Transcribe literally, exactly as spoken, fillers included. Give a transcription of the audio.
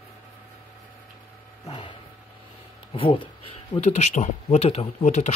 Вот. Вот это что? Вот это вот, вот это.